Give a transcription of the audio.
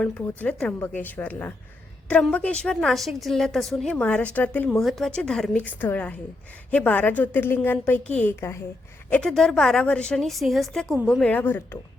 आपण पोहोचले त्र्यंबकेश्वरला. त्र्यंबकेश्वर नाशिक जिल्ह्यात असून हे महाराष्ट्रातील महत्त्वाचे धार्मिक स्थळ आहे. हे 12 ज्योतिर्लिंगांपैकी एक आहे. येथे दर 12 वर्षांनी सिंहस्थ कुंभमेळा भरतो.